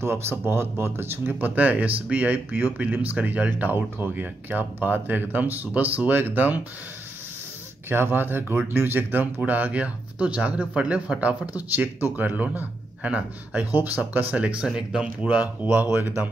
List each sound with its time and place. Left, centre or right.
0.0 s speech: right
7.9 s a man's voice: right; by 15.0 s centre
15.2 s speech: right